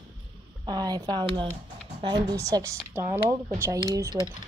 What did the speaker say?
I found the 96 Donald, which I use with